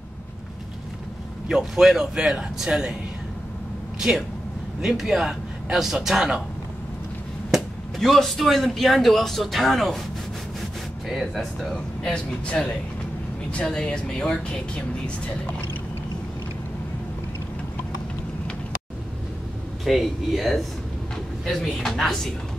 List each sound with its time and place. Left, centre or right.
1.5 s a man's voice: centre
4.8 s a man's voice: centre
7.5 s speech: centre
11.1 s speech: centre
11.7 s speech: left
19.8 s speech: centre